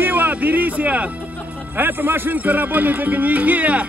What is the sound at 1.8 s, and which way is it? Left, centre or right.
Speech, right.